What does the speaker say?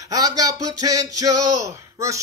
I've got potential. Rush.